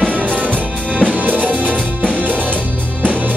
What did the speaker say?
(no speech)